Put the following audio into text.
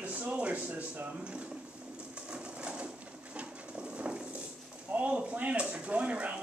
The solar system, all the planets are going around.